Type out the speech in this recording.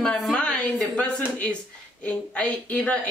My mind, the person is either.